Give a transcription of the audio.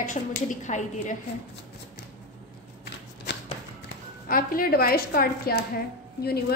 Action मुझे दिखाई दे रहा है। आपके लिए एडवाइस कार्ड क्या है यूनिवर्स?